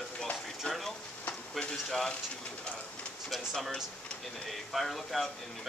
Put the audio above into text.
At the Wall Street Journal, who quit his job to spend summers in a fire lookout in New